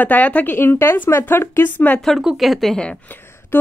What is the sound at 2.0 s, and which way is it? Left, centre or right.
Speech, centre.